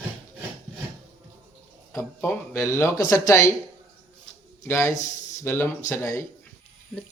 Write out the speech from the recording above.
അപ്പം വെള്ളമൊക്കെ സെറ്റായി ഗായ്സ്, വെള്ളം സെറ്റായി.